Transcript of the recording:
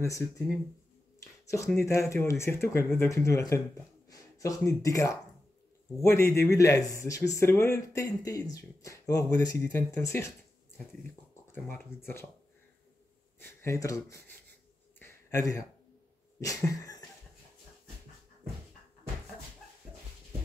Sul ttinim. Suɣ-tni tati wali sixtu kan, mada kent ur ata. Suɣ-tni ddikra. Wala ydi win lɛezz, acku sserwal tin, tin. Wa ɣwad a sidi tan sixт. Hati kuk, kuk, tamɣart di tzerra. Hay terẓem. Hadi ha.